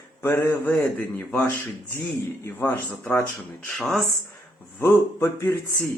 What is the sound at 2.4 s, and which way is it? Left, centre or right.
Speech, left.